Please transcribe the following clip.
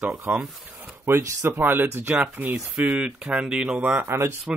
.com, which supply loads of Japanese food, candy and all that, and I just